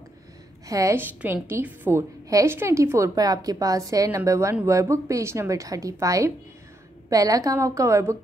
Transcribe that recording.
#24। #24 पर आपके पास है number 1 workbook page number 35। पहला काम आपका वर्कबुक।